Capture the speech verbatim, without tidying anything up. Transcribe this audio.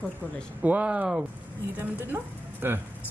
ኮርኮረሽ። Wow! ይሄ ለምንድን ነው?